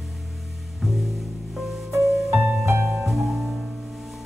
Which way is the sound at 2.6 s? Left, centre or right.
Right.